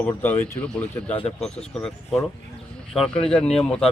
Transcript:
খবর দেওয়া হয়েছিল, বলেছে যা যা প্রসেস করার করো, সরকারি যা নিয়ম মোতাবেক।